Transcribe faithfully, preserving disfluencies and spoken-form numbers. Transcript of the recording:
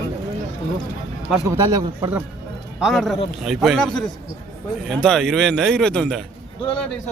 అయిపోయింది. ఎంత? ఇరవై ఎనిమిదా, ఇరవై తొమ్మిదా?